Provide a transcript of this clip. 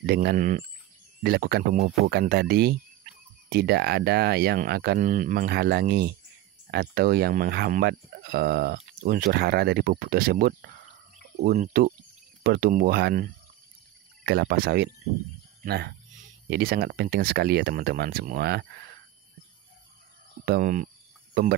Dengan dilakukan pemupukan tadi, tidak ada yang akan menghalangi atau yang menghambat unsur hara dari pupuk tersebut untuk pertumbuhan kelapa sawit. Nah, jadi sangat penting sekali ya teman-teman semua.